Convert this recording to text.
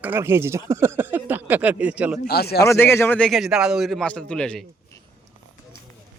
কাকার খেয়েছি, চলো। টাকা খেয়েছি, চলো। আমরা দেখেছি, আমরা দেখেছি। দাঁড়া, ওই মাছটা তুলে আসি।